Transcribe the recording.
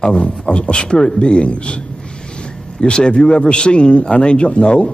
of spirit beings. You say, have you ever seen an angel? No.